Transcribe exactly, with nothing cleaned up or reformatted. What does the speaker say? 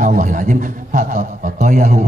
Allahil azim hatat khotoyahu.